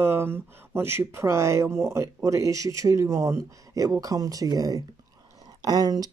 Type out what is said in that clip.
Once you pray on what it is you truly want, it will come to you. And